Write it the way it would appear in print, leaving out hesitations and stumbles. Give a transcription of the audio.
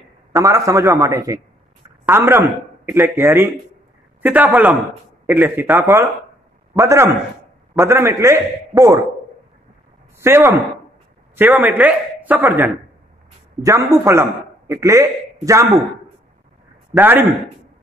તમારા સમજવા માટે છે. આમ્રમ એટલે કેરી, સીતાફલમ એટલે સીતાફળ, બદરમ, બદરમ એટલે બોર, સેવમ, સેવમ એટલે સફરજન, જાંબુફલમ એટલે જાંબુ, દાડિમ.